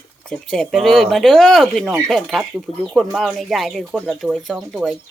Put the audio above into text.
แซ่บๆ ไปเลย มาเด้อพี่น้องแฟนคลับ อยู่ผู้อยู่คนมาเอาในยายเลยคนละถ้วยสองถ้วย